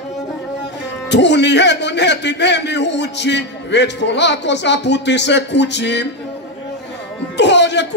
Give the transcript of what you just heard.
Tu nijedno ne ti dnevni ući, već polako zaputi se kući. Dođe.